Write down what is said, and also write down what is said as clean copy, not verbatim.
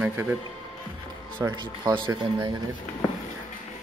Connected it. So here's positive and negative.